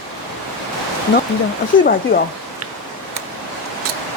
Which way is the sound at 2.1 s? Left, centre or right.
Centre.